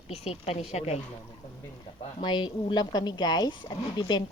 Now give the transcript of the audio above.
Pisik pa ni siya, guys. May ulam kami, guys, at ibibenta.